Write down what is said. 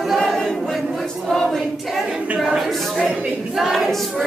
11 windwards blowing, 10 brothers scraping, 9 square.